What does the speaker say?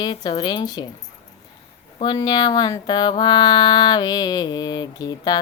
84. पुण्यवंत व्हावे घेता.